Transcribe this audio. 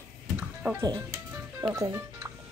Okay. Okay.